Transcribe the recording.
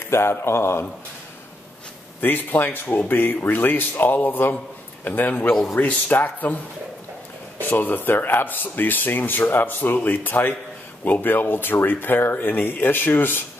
That on. These planks will be released, all of them, and then we'll restack them so that these seams are absolutely tight. We'll be able to repair any issues.